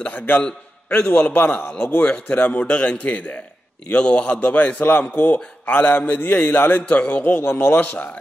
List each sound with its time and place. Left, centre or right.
0.0 s a man's voice: left
4.7 s a man's voice: left